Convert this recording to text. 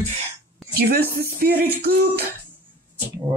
Give us the spirit goop.